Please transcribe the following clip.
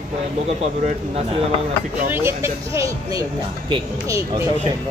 The local favorite nasi lemak, nasi kerabu, We will get the cake later. Cake. Cake later. Okay.